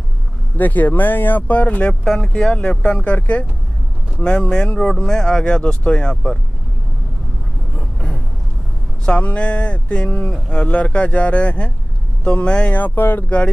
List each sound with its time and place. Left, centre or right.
0.6 s speech: left
1.5 s speech: left
2.0 s speech: centre
7.7 s vehicle: left
9.0 s speech: left
12.7 s speech: left